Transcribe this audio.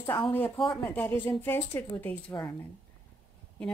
It's the only apartment that is infested with these vermin.